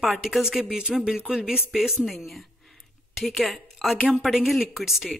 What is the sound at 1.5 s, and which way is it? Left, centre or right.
A woman's voice, centre.